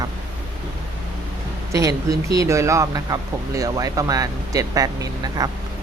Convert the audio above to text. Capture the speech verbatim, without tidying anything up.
จะเห็นพื้นที่โดยรอบนะครับ ผมเหลือไว้ประมาณ เจ็ดแปด มิลนะครับ